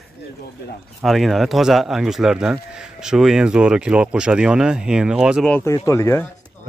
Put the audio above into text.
Originali toza anguslardan. Shu eng zo'ri kilo qo'shadigani. Endi hozir bir 6-7 oylik, a?